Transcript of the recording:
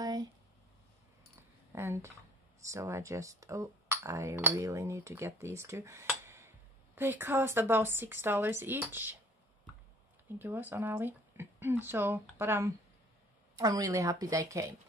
And so I just, oh, I really need to get these two. They cost about $6 each, I think it was on Ali. So, but I'm really happy they came.